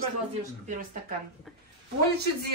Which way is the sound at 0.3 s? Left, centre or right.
Right.